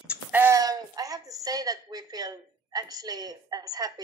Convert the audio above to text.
I have to say that we feel actually as happy.